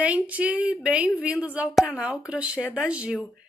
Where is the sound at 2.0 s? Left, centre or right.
Centre.